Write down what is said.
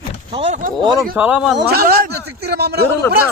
Oğlum çalaman lan. Çal lan siktirim amına Kırılır. Bırak.